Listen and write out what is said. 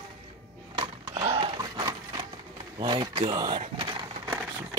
My God. So